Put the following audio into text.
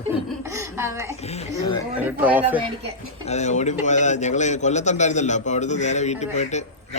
അതെ, ഒരു ട്രോഫി. അതെ, ഓടിപ്പോയതാ. ഞങ്ങള് കൊല്ലത്തുണ്ടായിരുന്നല്ലോ, അപ്പൊ അവിടുന്ന് നേരെ വീട്ടിൽ പോയിട്ട്.